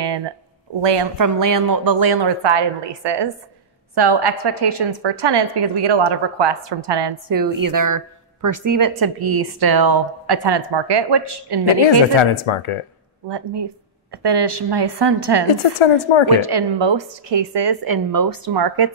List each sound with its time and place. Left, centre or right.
0.0 s a sound: right
0.8 s a woman's voice: right
1.2 s a woman's voice: right
7.2 s a woman's voice: right
12.2 s speech: left
13.3 s a woman's voice: right
15.8 s a woman's voice: left
16.3 s a woman's voice: right